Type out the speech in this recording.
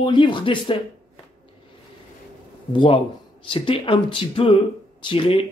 Livre d'Esther. Waouh, c'était un petit peu tiré.